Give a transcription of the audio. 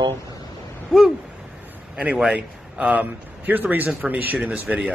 Woo! Anyway, here's the reason for me shooting this video.